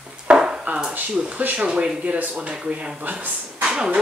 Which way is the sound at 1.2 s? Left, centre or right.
Centre.